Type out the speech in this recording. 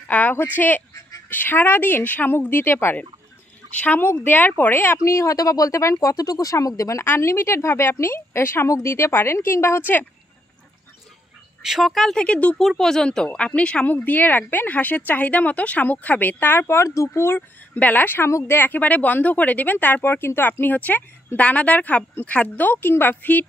হচ্ছে সারাদিন শামুক দিতে পারেন। শামুক দেওয়ার পরে আপনি হয়তোবা বলতে পারেন কতটুকু শামুক দেবেন, আনলিমিটেডভাবে আপনি শামুক দিতে পারেন, কিংবা হচ্ছে সকাল থেকে দুপুর পর্যন্ত আপনি শামুক দিয়ে রাখবেন, হাঁসের চাহিদা মতো শামুক খাবে। তারপর দুপুর বেলা শামুক দিয়ে একেবারে বন্ধ করে দিবেন। তারপর কিন্তু আপনি হচ্ছে দানাদার খাদ্য কিংবা ফিড।